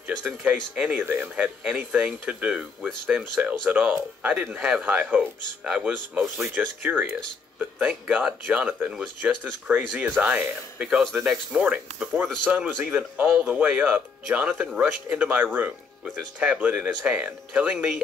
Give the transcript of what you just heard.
Just in case any of them had anything to do with stem cells at all. I didn't have high hopes. I was mostly just curious. But thank God Jonathan was just as crazy as I am, because the next morning, before the sun was even all the way up, Jonathan rushed into my room with his tablet in his hand, telling me